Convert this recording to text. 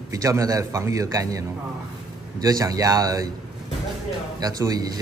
比较没有在防御的概念哦，你就想压而已，要注意一下。